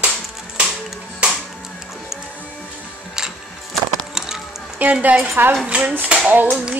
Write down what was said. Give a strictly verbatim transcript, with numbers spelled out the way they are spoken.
And I have rinsed all of the